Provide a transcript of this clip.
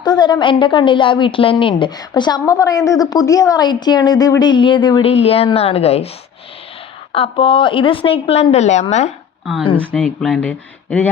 തരം എന്റെ കണ്ണിൽ ആ വീട്ടിൽ തന്നെ ഉണ്ട്. പക്ഷെ അമ്മ പറയുന്നത് ഇത് പുതിയ വെറൈറ്റിയാണ്, ഇത് ഇവിടെ ഇല്ല, ഇത് ഇവിടെ ഇല്ല എന്നാണ് ഗൈസ്. അപ്പോൾ ഇത് സ്നേക്ക് പ്ലാന്റ് അല്ലേ അമ്മ? ആ, ഇത് സ്നേക്ക് പ്ലാന്റ്. ഇത്.